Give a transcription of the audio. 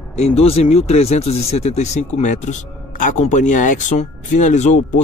Em 12.375 metros, a companhia Exxon finalizou o poço.